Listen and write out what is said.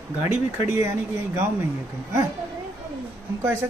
गाड़ी भी खड़ी है, यानी कि यहीं गांव में ही है कहीं। हाँ? हमको ऐसा।